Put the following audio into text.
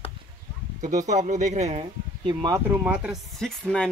तो दोस्तों आप लोग देख रहे हैं कि मात्र मात्र 699।